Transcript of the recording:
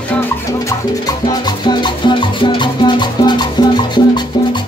(no speech)